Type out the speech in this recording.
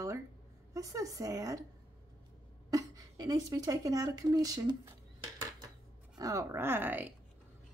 That's so sad. It needs to be taken out of commission. All right.